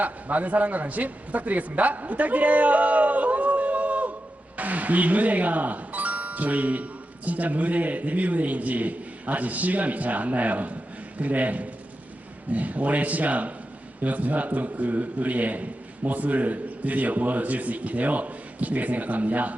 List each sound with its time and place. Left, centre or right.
0.0 s a man's voice: right